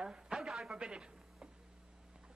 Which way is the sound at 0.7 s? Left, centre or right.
Right.